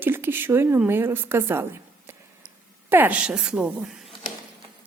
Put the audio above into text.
Тільки щойно ми розказали. Перше слово.